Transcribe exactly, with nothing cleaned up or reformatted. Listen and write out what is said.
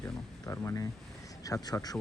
যেন, তার মানে সাতশো আটশো।